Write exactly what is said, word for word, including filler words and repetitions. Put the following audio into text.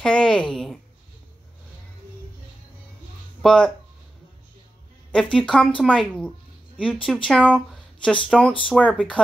Okay. But if you come to my YouTube channel, just don't swear because.